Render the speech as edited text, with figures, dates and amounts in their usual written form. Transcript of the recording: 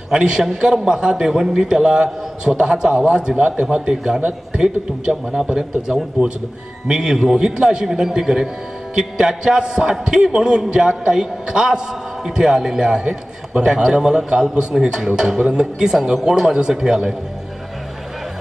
आणि शंकर महादेवननी त्याला स्वतःचा आवाज दिला तेव्हा ते गाणं थेट तुमच्या मनापर्यंत जाऊन पोहोचलं. मी रोहितला अशी विनंती करेन की त्याच्यासाठी म्हणून ज्या काही खास इथे आलेल्या आहेत. बरं, हा ना मला कालपासून हे चिडवतोय. बरं, नक्की सांगा कोण माझ्यासाठी आलाय?